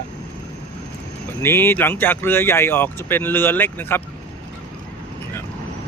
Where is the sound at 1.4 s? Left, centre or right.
Centre.